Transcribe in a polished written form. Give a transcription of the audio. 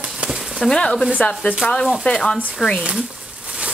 So I'm gonna open this up. This probably won't fit on screen.